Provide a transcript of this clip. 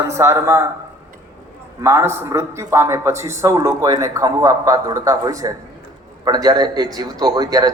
સંસારમાં માણસ મૃત્યુ પામે પછી સૌ લોકો એને ખંભો આપવા દોડતા હોય છે, પણ જ્યારે એ જીવતો હોય ત્યારે.